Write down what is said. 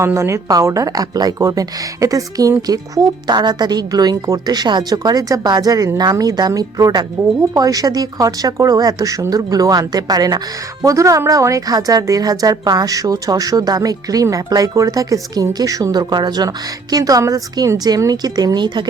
চন্দনের powder apply করবেন। এতে স্কিনকে খুব তাড়াতাড়ি গ্লোয়িং করতে সাহায্য করে, যা বাজারে নামি দামি প্রোডাক্ট বহু পয়সা দিয়ে খরচা করেও এত সুন্দর গ্লো আনতে পারে না। বন্ধুরা, আমরা অনেক 1000, 1500, 500, 600 দামে ক্রিম অ্যাপ্লাই করে থাকি স্কিনকে সুন্দর করার জন্য, কিন্তু আমাদের স্কিন যেমনি কি তেমনিই থাকে।